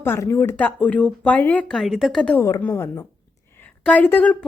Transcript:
പറഞ്ഞുകൊടുത്ത ഒരു പഴയ കഴുതക്കഥ ഓർമ്മ വന്നു. കഴുതകൾ.